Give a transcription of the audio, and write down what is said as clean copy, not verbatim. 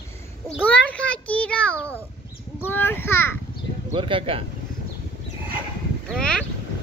गोर्खातिर हो, गोर्खा। गोर्खा कहाँ?